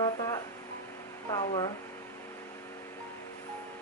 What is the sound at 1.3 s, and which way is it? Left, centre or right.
Speech, centre.